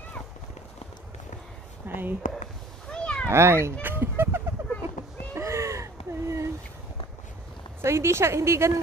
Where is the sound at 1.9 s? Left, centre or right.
Right.